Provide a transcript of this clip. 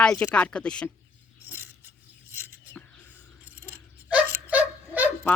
Gelecek arkadaşın.